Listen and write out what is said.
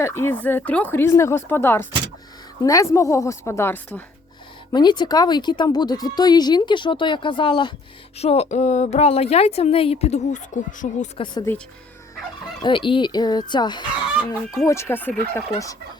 Із трьох різних господарств. Не з мого господарства. Мені цікаво, які там будуть. Від тої жінки, що то я казала, що брала яйця в неї під гуску, що гуска сидить. І ця квочка сидить також.